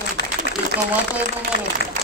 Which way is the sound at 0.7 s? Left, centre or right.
Left.